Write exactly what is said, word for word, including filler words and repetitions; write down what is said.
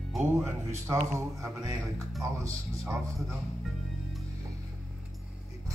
Bo en Gustavo hebben eigenlijk alles zelf gedaan. Ik